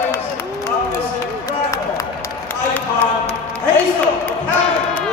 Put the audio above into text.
Of this incredible icon, Hazel O'Callaghan.